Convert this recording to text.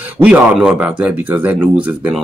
We all know about that because that news has been on.